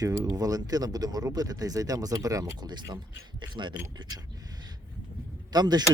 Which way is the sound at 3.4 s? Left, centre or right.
Right.